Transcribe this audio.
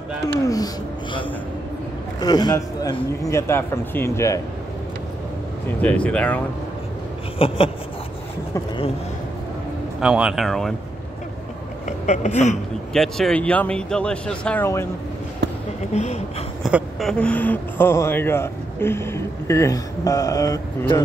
And you can get that from T&J. T&J, see the heroin? I want heroin. Get your yummy, delicious heroin. Oh my god.